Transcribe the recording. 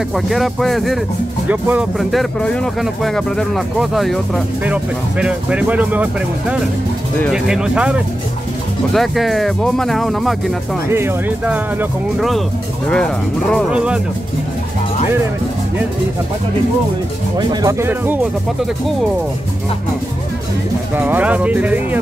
Cualquiera puede decir, yo puedo aprender, pero hay unos que no pueden aprender unas cosas y otras. Pero es bueno mejor preguntar. Sí, y el que no sabe. O sea que vos manejas una máquina entonces. Sí, ahorita ando con un rodo. De veras, un rodo. Un rodo ando. Mire, y zapatos de cubo. Zapatos de cubo, zapatos de cubo. Cada 15 días.